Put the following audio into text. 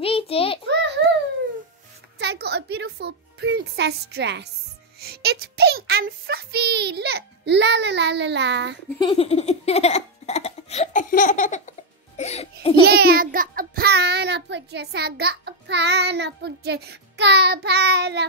Read it. Woohoo! I got a beautiful princess dress. It's pink and fluffy. Look. La la la la la. Yeah, I got a pineapple dress. I got a pineapple dress. Got a pineapple.